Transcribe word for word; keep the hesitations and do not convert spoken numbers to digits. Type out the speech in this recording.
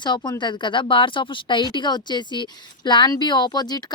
Shop ఉంటుంది కదా, bar shop straight గా వచ్చేసి plan B opposite.